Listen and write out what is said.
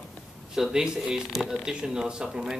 So this is the additional supplementary.